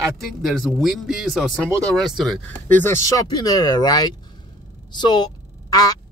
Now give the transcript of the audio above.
I think there's Wendy's or some other restaurant. It's a shopping area, right? So I